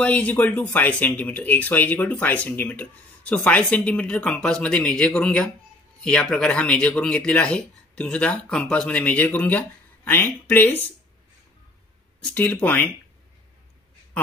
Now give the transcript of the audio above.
Y is equal to 5 centimeter. XY is equal to 5 centimeter. So 5 centimeter कंपासमध्ये major करून घ्या. या प्रकारे हा मेजर करून घेतलेला आहे. तुम्ही सुद्धा कंपासमध्ये मेजर करून घ्या and place steel point.